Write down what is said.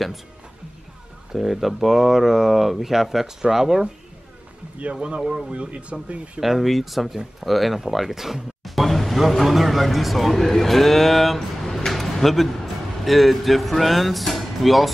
Tai dabar we have extra hour. Yeah, 1 hour we'll eat something if you want. And we eat something. Einam pavalgyt. You have doner like this or? A little bit different. We also